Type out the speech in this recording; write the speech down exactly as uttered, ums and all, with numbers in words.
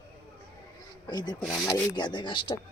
এই দেখুন আমার এই গাঁদা গাছটা।